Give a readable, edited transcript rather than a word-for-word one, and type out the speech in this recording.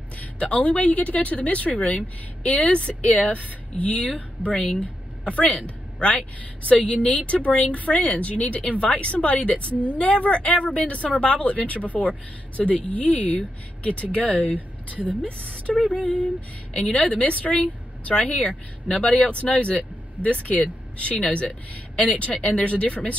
The only way you get to go to the mystery room is if you bring a friend, right? So you need to bring friends. You need to invite somebody that's never, ever been to Summer Bible Adventure before so that you get to go to the mystery room. And you know the mystery, it's right here. Nobody else knows it. This kid, she knows it. And there's a different mystery.